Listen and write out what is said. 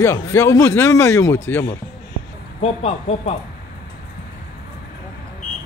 Ja, Umut, neem maar Umut, jammer. Kopbal, kopbal.